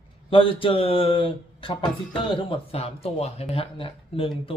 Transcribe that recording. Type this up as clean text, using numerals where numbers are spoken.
เราจะเจอ capacitor ทั้งหมด 3 ตัวเห็นไหมฮะเนี่ยหนึ่งตัว